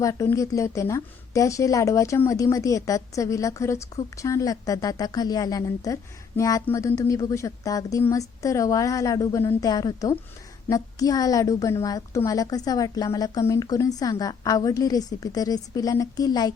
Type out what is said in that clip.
वाटून घेतले होते ना, ते असे लाडवाच्या मधी मधी येतात. चवीला खरंच खूप छान लागतात दाताखाली आल्यानंतर. आणि आतमधून तुम्ही बघू शकता, अगदी मस्त रवाळ हा लाडू बनवून तयार होतो. नक्की हा लाडू बनवा. तुम्हाला कसा वाटला मला कमेंट करून सांगा. आवडली रेसिपी तर रेसिपीला नक्की लाईक.